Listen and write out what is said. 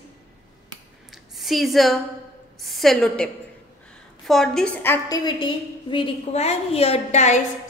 Scissor, sellotape. For this activity, we require here dice.